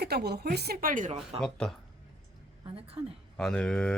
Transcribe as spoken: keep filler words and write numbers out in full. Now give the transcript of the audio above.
했던 보다 훨씬 빨리 들어갔다. 맞다. 아늑하네. 아늑.